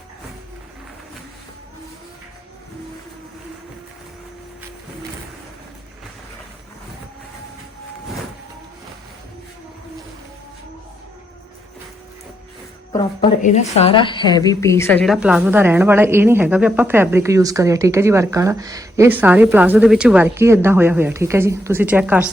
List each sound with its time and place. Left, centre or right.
12.9 s a woman's voice: centre